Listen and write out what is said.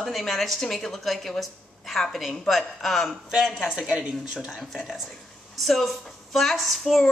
And they managed to make it look like it was happening. But fantastic editing, Showtime. Fantastic. So flash forward.